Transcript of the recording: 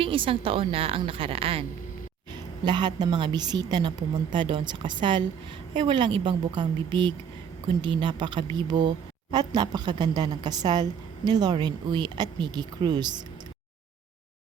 Isang taon na ang nakaraan. Lahat ng mga bisita na pumunta doon sa kasal ay walang ibang bukang bibig kundi napakabibo at napakaganda ng kasal ni Laureen Uy at Miggy Cruz.